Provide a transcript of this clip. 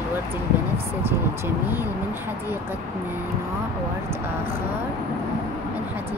الورد البنفسجي الجميل من حديقتنا، نوع ورد آخر من حديقة.